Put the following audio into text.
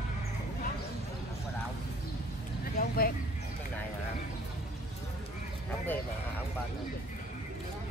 Không có đâu. Vô việc. Cái này mà. Không phim mà ông bên này.